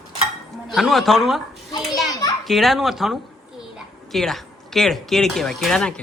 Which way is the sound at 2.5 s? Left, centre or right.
Centre.